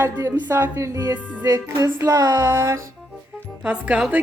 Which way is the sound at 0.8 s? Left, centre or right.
Right.